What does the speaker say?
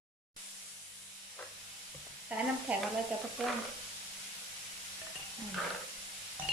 ใส่น้ำแข็งมาเลยจ้ะเพื่อนๆ